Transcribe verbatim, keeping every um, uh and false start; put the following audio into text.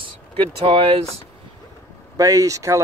Good tyres, beige colour.